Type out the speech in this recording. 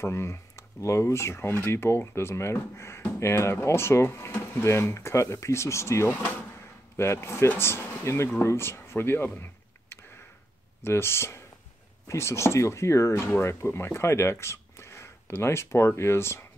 From Lowe's or Home Depot, doesn't matter. And I've also then cut a piece of steel that fits in the grooves for the oven. This piece of steel here is where I put my Kydex. The nice part is